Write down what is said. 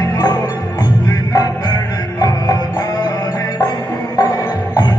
को उतना तड़पाता है तू।